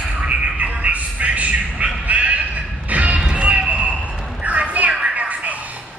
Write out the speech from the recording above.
You're in an enormous spaceship, and then kablamo! You're a fiery marshmallow.